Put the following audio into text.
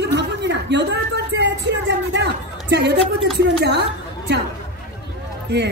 바쁩니다. 여덟 번째 출연자입니다. 자, 여덟 번째 출연자. 자, 예.